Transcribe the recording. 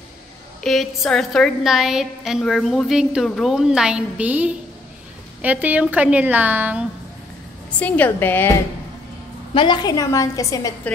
It's our third night and we're moving to room 9B. Ito yung kanilang single bed. Malaki naman kasi may